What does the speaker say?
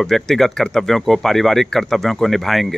व्यक्तिगत कर्तव्यों को, पारिवारिक कर्तव्यों को निभाएंगे।